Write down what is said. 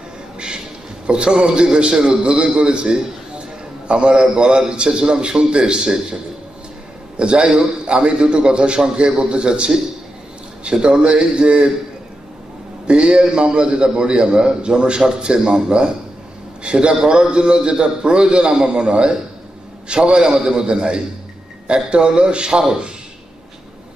প্রথম অধিবেশন উদ্বোধন করেছি, আমার আর বলার ইচ্ছা ছিল, আমি শুনতে এসেছি অ্যাকচুয়ালি। যাই হোক, আমি দুটো কথা সংক্ষেপে বলতে চাচ্ছি। সেটা হলো এই যে পিএল মামলা যেটা বলি আমরা, জনস্বার্থের মামলা, সেটা করার জন্য যেটা প্রয়োজন আমার মনে হয় সবাই আমাদের মধ্যে নাই, একটা হলো সাহস।